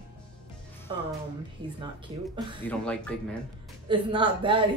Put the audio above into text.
He's not cute. You don't like big men? It's not that.